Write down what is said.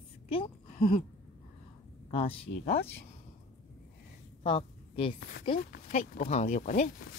くん。ゴシゴシ。フォックスくん。はい、ご飯あげようかね。